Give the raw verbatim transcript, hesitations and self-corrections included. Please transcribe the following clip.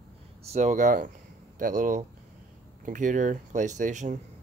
So I got that little computer, PlayStation.